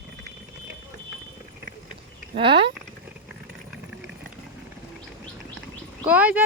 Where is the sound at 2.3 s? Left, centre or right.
Centre.